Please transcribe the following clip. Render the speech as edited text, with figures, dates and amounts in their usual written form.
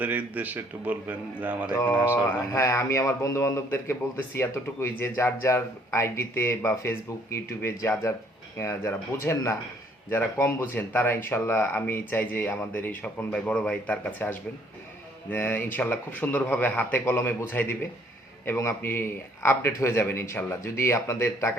উদ্দেশ্যে একটু বলবেন যে আমার তো এখানে আসার জন্য। হ্যাঁ, আমি আমার বন্ধু বান্ধবদেরকে বলতেছি এতটুকুই যে যার যার আইডিতে বা ফেসবুক ইউটিউবে যারা বোঝেন না, যারা কম বোঝেন, তারা ইনশাল্লাহ আমি চাই যে আমাদের এই স্বপন ভাই বড় ভাই তার কাছে আসবেন, ইনশাল্লাহ খুব সুন্দরভাবে হাতে কলমে বোঝাই দিবে এবং আপনি আপডেট হয়ে যাবেন ইনশাল্লাহ। যদি আপনাদের টাকা।